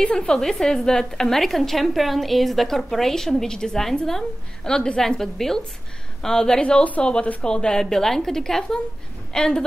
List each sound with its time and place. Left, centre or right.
0.0 s a woman's voice: centre